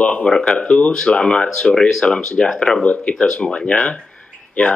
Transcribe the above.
Wabarakatuh. Selamat sore, salam sejahtera buat kita semuanya. Ya,